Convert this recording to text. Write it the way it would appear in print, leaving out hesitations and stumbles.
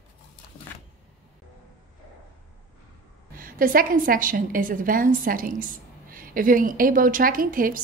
The second section is Advanced Settings. If you enable tracking tips,